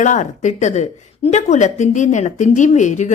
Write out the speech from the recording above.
അറുത്തിട്ടത്. എന്റെ കുലത്തിന്റെയും നിണത്തിന്റെയും വേരുകൾ.